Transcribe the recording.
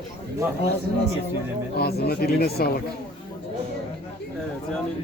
Mahlasını niye söylemedin? Ağzına diline sağlık. Evet yani.